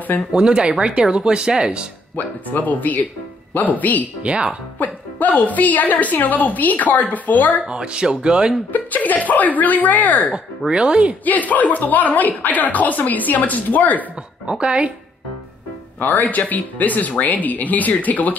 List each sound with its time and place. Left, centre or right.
0.3 s speech: right
2.1 s a woman's voice: left
4.2 s speech: right
4.7 s a woman's voice: left
7.6 s speech: right
8.7 s a woman's voice: left
10.7 s speech: right
11.2 s a woman's voice: left
14.5 s speech: right
16.0 s a woman's voice: left